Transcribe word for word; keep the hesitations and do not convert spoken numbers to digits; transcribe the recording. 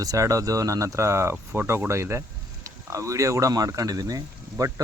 ಸ್ಯಾಡೋದು ನನ್ನ ಹತ್ರ ಫೋಟೋ ಕೂಡ ಇದೆ, ವಿಡಿಯೋ ಕೂಡ ಮಾಡ್ಕೊಂಡಿದ್ದೀನಿ. ಬಟ್.